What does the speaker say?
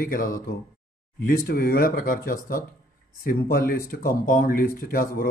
केला जातो. लिस्ट वेगवेगळ्या प्रकारच्या असतात, simple list, compound list, त्याचबरोबर.